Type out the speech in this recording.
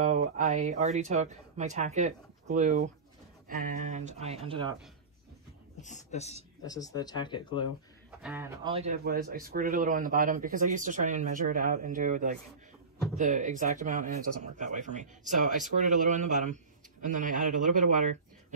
So I already took my Tackit glue and I ended up, this is the Tackit glue. And all I did was I squirted a little in the bottom because I used to try and measure it out and do like the exact amount, and it doesn't work that way for me. So I squirted a little in the bottom and then I added a little bit of water.